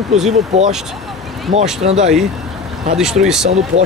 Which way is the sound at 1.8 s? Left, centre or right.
Right.